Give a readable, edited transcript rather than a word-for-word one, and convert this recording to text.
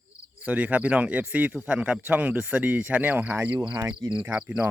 สวัสดีครับพี่น้อง FC ทุกท่านครับช่องดุษฎีชาแนลหาอยู่หากินครับพี่น้อง